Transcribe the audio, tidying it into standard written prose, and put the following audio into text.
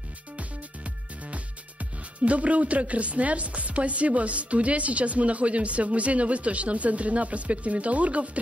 Доброе утро, Красноярск. Спасибо, студия. Сейчас мы находимся в музейно-выставочном центре на проспекте Металлургов.